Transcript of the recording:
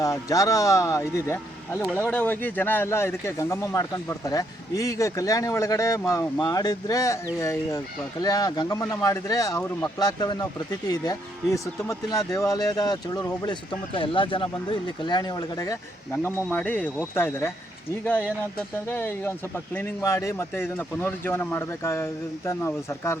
ಜಾರ ಇದಿದೆ. ಅಲ್ಲಿ ಒಳಗಡೆ ಹೋಗಿ ಜನ ಎಲ್ಲ ಇದಕ್ಕೆ ಗಂಗಮ್ಮ ಮಾಡ್ಕೊಂಡು ಬರ್ತಾರೆ. ಈಗ ಕಲ್ಯಾಣಿ ಒಳಗಡೆ ಮಾಡಿದರೆ, ಕಲ್ಯಾಣ ಗಂಗಮ್ಮನ ಮಾಡಿದರೆ ಅವರು ಮಕ್ಕಳಾಗ್ತವೆ ಅನ್ನೋ ಪ್ರತೀತಿ ಇದೆ. ಈ ಸುತ್ತಮುತ್ತಲಿನ ದೇವಾಲಯದ ಚಳ್ಳೂರು ಹೋಬಳಿ ಸುತ್ತಮುತ್ತ ಎಲ್ಲ ಜನ ಬಂದು ಇಲ್ಲಿ ಕಲ್ಯಾಣಿ ಒಳಗಡೆಗೆ ಗಂಗಮ್ಮ ಮಾಡಿ ಹೋಗ್ತಾ ಇದ್ದಾರೆ. ಈಗ ಏನಂತಂತಂದರೆ, ಈಗ ಒಂದು ಸ್ವಲ್ಪ ಕ್ಲೀನಿಂಗ್ ಮಾಡಿ ಮತ್ತು ಇದನ್ನು ಪುನರುಜ್ಜೀವನ ಮಾಡಬೇಕಾಗಂತ ನಾವು ಸರ್ಕಾರ.